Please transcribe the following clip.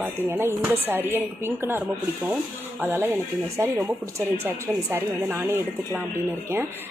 பார்த்தீங்கன்னா இந்த சாரீ எனக்கு பிங்க்னா ரொம்ப பிடிக்கும். அதால் எனக்கு இந்த சாரீ ரொம்ப பிடிச்சிருந்துச்சி. ஆக்சுவலாக இந்த சாரீ வந்து நானே எடுத்துக்கலாம் அப்படின்னு இருக்கேன்.